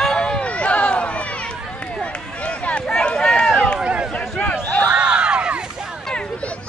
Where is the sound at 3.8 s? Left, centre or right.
Right.